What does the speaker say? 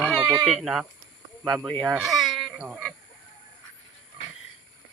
Maputi na baboy ihas. Oh.